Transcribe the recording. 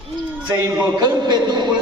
Să invocăm pe Duhul.